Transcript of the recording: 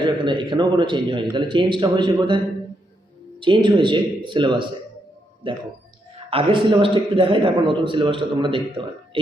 এখানেও কোনো চেঞ্জ হয়নি। তাহলে চেঞ্জটা হয়েছে কোথায়? চেঞ্জ হয়েছে সিলেবাসে। দেখো, আগের সিলেবাসটা একটু দেখাই, তারপর নতুন সিলেবাসটা তোমরা দেখতে পারবে।